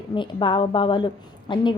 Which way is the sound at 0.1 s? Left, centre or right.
Left.